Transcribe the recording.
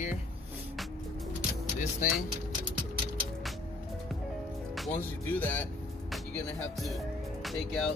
Here, this thing. Once you do that, you're gonna have to take out